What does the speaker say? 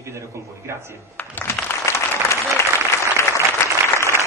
Condividere con voi. Grazie.